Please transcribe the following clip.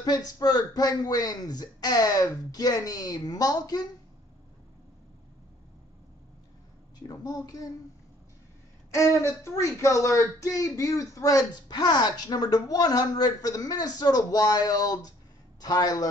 Pittsburgh Penguins, Evgeni Malkin. Geno Malkin. And a three-color debut threads patch, number to 100 for the Minnesota Wild, Tyler